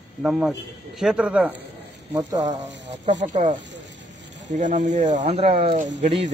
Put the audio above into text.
ನಮ್ಮ ಕ್ಷೇತ್ರದ ಮತ್ತು ಅಕ್ಕಪಕ್ಕ ಈಗ ನಮಗೆ ಆಂಧ್ರ ಗಡಿ ಇದೆ.